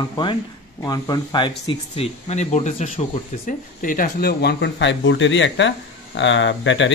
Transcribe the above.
1.563 মানে ভোল্টেজটা শো করতেছে। তো এটা আসলে 1.5 ভোল্টেরই একটা ব্যাটারি।